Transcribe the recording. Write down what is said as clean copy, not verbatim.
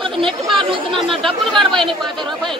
నెట్టి పారు డబ్బులు కూడా పోయినాయి 10 రూపాయలు.